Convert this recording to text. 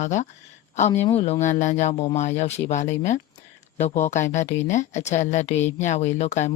ကအောင်မြင်မှုလုပ်ငန်းလမ်းကြောင်းပေါ်မှာရောက်ရှိပါလိမ့်မယ်။လုပ်ဖော်ကိုင်ဖက်တွေနဲ့အချက်အလက်တွေမျှဝေလုပ်ကိုင်။